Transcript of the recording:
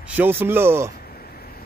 Show some love.